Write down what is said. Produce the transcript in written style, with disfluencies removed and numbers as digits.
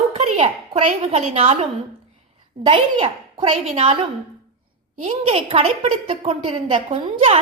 சௌகரிய குறைவுகளினாலும் தைரிய குறைவினாலும் இங்கே கடைபிடித்துக் கொண்டிருந்த கொஞ்ச